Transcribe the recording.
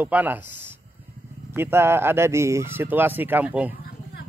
Panas. Kita ada di situasi kampung.